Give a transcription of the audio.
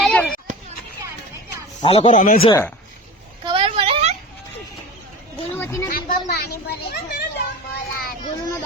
આ લોકો રમે છે. ખબર પડે. ગોલુવતીના પાણી ભરે છે. ગોલુનો.